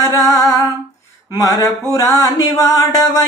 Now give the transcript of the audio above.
మరపురాని వాడవ.